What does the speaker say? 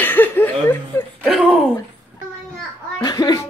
Oh.